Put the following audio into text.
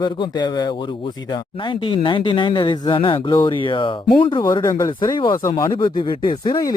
பேருக்கும் தேவை ஒரு ஊசி தான். 1999 ரிலீஸ் ஆன குளோரியா. 3 வருடங்கள் சிறைவாசம் அனுபவித்து விட்டு சிறையில்.